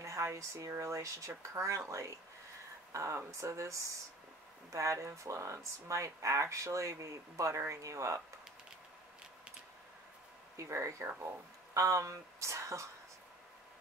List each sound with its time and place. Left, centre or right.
0.0 s speech: right
10.6 s speech: right